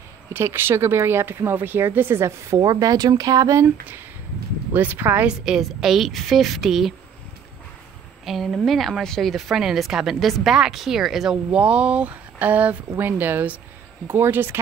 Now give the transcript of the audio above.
You take Sugarberry up to come over here. This is a 4-bedroom cabin. List price is $850. And in a minute, I'm going to show you the front end of this cabin. This back here is a wall of windows. Gorgeous.